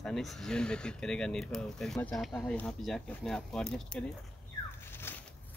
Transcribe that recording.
आसानी से जीवन व्यतीत करेगा, निर्भर होकर करना चाहता है यहाँ पे जाके अपने आप को एडजस्ट करे।